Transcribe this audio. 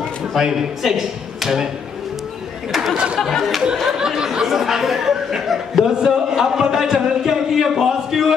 5 6 7। दोस्तों अब पता चल गया कि ये बॉस क्यों है।